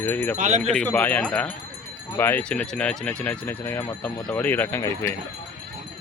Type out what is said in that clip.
ఇది అప్పుడు వెనకటికి బావి అంట. బావి చిన్న చిన్న చిన్న చిన్న చిన్న చిన్నగా మొత్తం మూతపడి ఈ రకంగా అయిపోయింది.